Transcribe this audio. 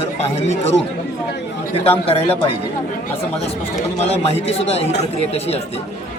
पाहणी करून ते काम करायला पाहिजे, असं माझं स्पष्टपणे मला माहितीसुद्धा आहे ही प्रक्रिया कशी असते.